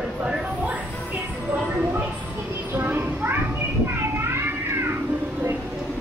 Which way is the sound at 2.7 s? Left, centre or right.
Right.